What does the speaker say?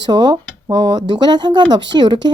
뭐 누구나 상관없이 이렇게.